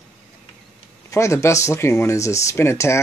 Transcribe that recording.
Probably the best looking one is a Spin Attack.